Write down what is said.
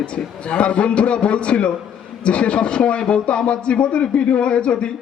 তার বন্ধুরা বলছিল যে সে সব সময় বলতো, আমার জীবনের বিনিময়ে যদি।